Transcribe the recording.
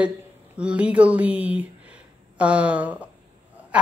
Legally.